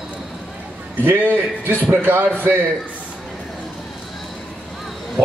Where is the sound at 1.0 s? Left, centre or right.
Right.